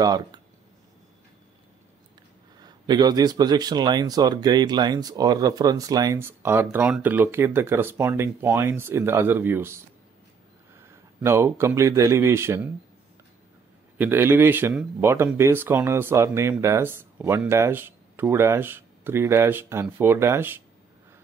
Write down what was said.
Dark. Because these projection lines or guidelines or reference lines are drawn to locate the corresponding points in the other views. Now complete the elevation. In the elevation, bottom base corners are named as 1 dash, 2 dash, 3 dash and 4 dash.